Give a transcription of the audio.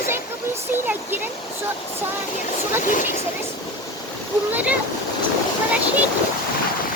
Ayakkabısıyla girin. Sağa ya da sola girecekseniz bunları o kadar şey ki.